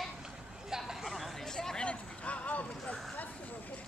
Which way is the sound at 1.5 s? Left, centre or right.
Centre.